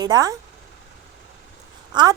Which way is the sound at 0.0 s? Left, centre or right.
Centre.